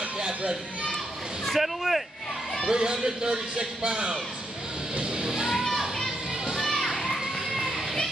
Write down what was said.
Catherine. Settle in. 336 pounds.